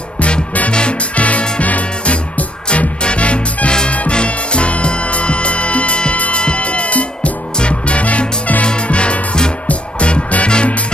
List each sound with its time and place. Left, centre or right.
0.7 s music: left